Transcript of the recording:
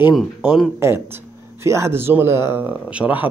In، on، at. في أحد الزملاء شرحها.